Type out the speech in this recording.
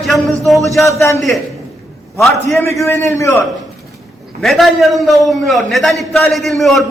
Yanınızda olacağız dendi. Partiye mi güvenilmiyor? Neden yanında olunmuyor? Neden iptal edilmiyor?